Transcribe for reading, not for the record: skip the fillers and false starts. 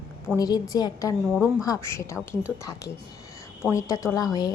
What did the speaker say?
পনিরের যে একটা নরম ভাব সেটাও কিন্তু থাকে। পনিরটা তোলা হয়ে।